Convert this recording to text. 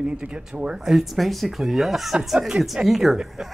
Need to get to work? It's basically, yes, it's eager.